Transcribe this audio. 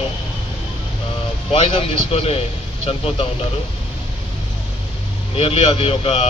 Poison తీసుకొని చనిపోతా ఉన్నారు. Nearly అది ఒక